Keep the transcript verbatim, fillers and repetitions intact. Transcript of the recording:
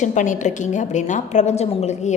பண்ணிகிட்ருக்கீங்க அப்படின்னா பிரபஞ்சம் உங்களுக்கு.